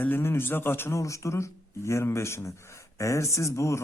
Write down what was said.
50'nin yüzde kaçını oluşturur? 25'ini. Eğer siz bu